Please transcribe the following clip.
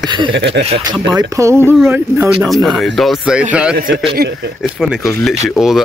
I'm bipolar right now. No, I'm not. Funny. Don't say that. It's funny because literally all the